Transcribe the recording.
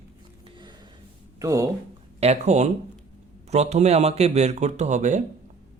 তো এখন প্রথমে আমাকে বের করতে হবে।